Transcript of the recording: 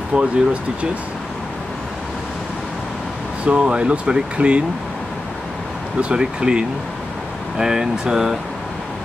40 stitches. So it looks very clean. Looks very clean, and.